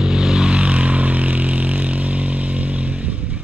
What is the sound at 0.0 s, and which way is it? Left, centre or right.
Vehicle, centre.